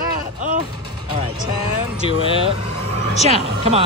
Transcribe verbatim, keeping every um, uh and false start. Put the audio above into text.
Oh, all right, ten, do it. John, come on.